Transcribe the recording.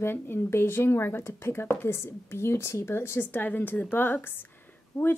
Event in Beijing where I got to pick up this beauty, but let's just dive into the box, which